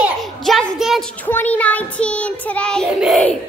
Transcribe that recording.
Just Dance 2019 today. Jimmy!